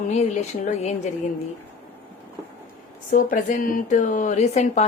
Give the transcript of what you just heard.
మీ రిలేషన్లో ఏం జరిగింది? So present recent.